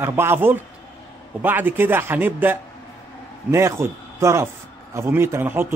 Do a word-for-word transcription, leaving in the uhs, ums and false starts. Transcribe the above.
أربعة فولت. وبعد كده هنبدأ ناخد طرف افوميتر نحطه.